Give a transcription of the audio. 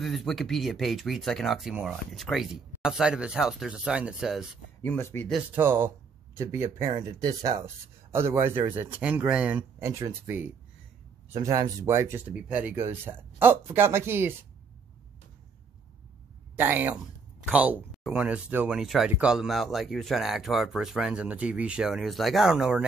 His Wikipedia page reads like an oxymoron. It's crazy. Outside of his house, there's a sign that says, you must be this tall to be a parent at this house. Otherwise, there is a 10 grand entrance fee. Sometimes his wife, just to be petty, goes, oh, forgot my keys. Damn. Cold. One is still when he tried to call him out, like he was trying to act hard for his friends on the TV show, and he was like, I don't know her name.